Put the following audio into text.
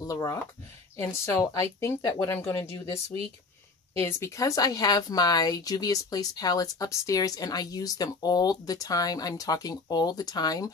Lorac. And so I think that what I'm going to do this week is, because I have my Juvia's Place palettes upstairs and I use them all the time, I'm talking all the time.